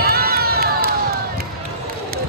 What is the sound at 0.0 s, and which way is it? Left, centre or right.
Run, right.